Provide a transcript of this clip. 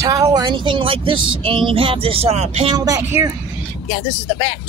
Tahoe or anything like this, and you have this panel back here, yeah, this is the back.